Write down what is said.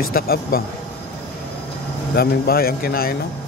Stock up ba? Daming bahay ang kinain, no?